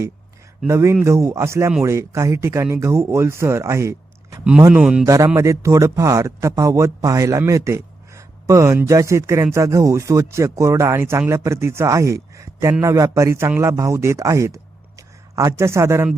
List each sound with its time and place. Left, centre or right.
0.7 s a man's voice: right
4.7 s a man's voice: centre
5.0 s a man's voice: right